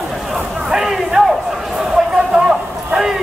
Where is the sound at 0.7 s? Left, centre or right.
Centre.